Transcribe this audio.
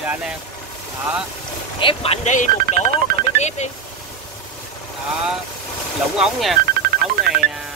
Rồi anh em. Đó. Ép mạnh để im một chỗ mà biết ép đi. Đó, lũng ống nha. Ống này.